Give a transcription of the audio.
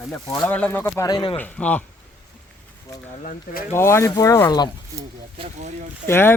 അല്ല, പുള വെള്ളം എന്നൊക്കെ പറയുന്നത്. ആ, ഭവാനിപ്പുഴ വെള്ളം.